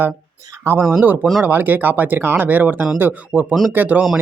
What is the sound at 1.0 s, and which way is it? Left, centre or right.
Speech, right.